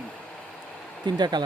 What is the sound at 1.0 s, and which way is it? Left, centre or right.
Speech, right.